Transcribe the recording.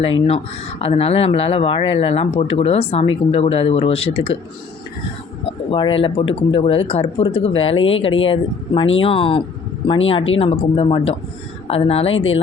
இன்னும். அதனால் நம்மளால் வாழை இலைலாம் போட்டு கூட சாமி கும்பிடக்கூடாது. ஒரு வருஷத்துக்கு வாழை இலை போட்டு கும்பிடக்கூடாது. கற்பூரத்துக்கு வேலையே கிடையாது. மணி ஆட்டியும் நம்ம கும்பிட மாட்டோம். அதனால் இதெல்லாம்.